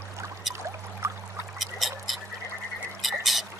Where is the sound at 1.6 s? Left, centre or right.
Centre.